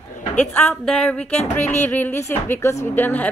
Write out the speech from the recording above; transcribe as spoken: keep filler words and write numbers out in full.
It's out there. We can't really release it because we don't have.